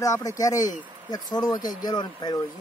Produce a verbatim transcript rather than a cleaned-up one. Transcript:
આપણે ક્યારેય એક છોડવો ક્યાંય ગેલો નથી પાડ્યો.